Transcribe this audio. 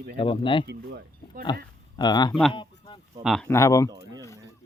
ครับผมไหน กินด้วย เออมา อ่ะนะครับผม ต่อเนื่องนะ